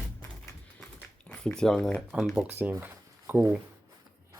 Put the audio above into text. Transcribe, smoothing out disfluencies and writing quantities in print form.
Oficjalny unboxing kół.